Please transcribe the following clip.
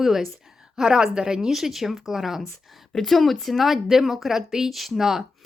Гораздо раніше, ніж в Кларанс. При цьому ціна демократична.